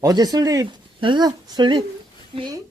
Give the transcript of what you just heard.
어제 sleep 했어? Sleep? Me?